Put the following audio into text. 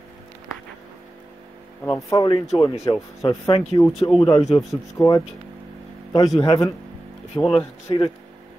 And I'm thoroughly enjoying myself. So thank you all to all those who have subscribed. Those who haven't, if you want to see the